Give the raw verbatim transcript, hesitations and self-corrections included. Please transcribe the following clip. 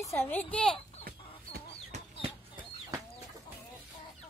Sabi de.